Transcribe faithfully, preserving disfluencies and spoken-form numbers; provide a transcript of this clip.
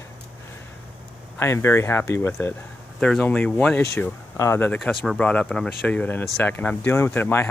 I am very happy with it. There's only one issue uh, that the customer brought up, and I'm gonna show you it in a second. I'm dealing with it at my